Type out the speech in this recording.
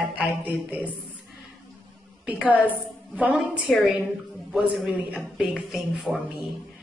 I did this because volunteering wasn't really a big thing for me.